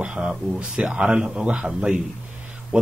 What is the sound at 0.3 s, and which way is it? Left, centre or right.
A man's voice, centre.